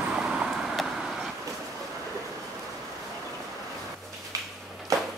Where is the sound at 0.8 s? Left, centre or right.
Centre.